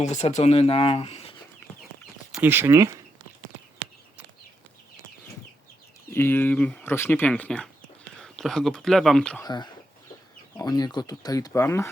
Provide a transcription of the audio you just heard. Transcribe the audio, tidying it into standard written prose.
Wysadzony na jesieni i rośnie pięknie. Trochę go podlewam, trochę o niego tutaj dbam.